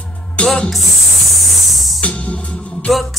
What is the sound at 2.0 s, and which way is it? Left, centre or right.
Music, left.